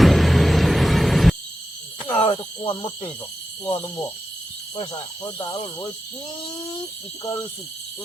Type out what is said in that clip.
ના હોય તો કોનમાં પી ગયો, કોનમાં. બસ આખો દાડો લોહી પી પી કરું છું.